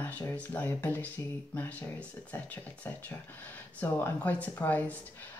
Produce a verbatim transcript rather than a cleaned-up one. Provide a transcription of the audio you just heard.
Matters, liability matters, et cetera, et cetera. So I'm quite surprised.